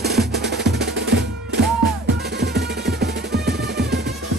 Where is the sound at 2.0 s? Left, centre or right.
Right.